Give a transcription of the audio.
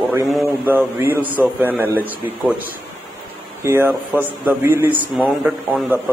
Remove the wheels of an LHB coach. Here first the wheel is mounted on the